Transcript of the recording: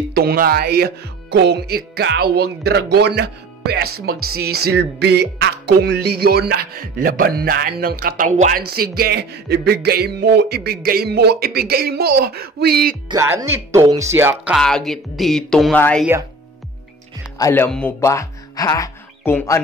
Dito nga'y kung ikaw ang dragon, pes magsisilbi akong leon. Labanan ng katawan, sige, ibigay mo, ibigay mo, ibigay mo. Wika nitong si Akagit dito nga'y. Alam mo ba, ha, kung ano